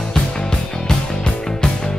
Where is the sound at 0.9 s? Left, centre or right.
Centre.